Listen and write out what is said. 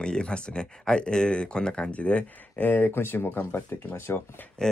言えますね。はい、こんな感じで、今週も頑張っていきましょう。